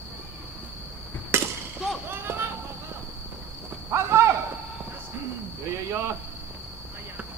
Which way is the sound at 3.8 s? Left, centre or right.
Right.